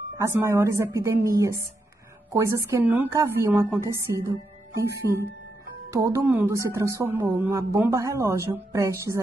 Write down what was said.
As maiores epidemias, coisas que nunca haviam acontecido. Enfim, todo mundo se transformou numa bomba relógio prestes a